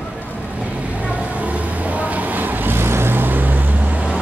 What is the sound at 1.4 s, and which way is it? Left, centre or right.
Vehicle, right.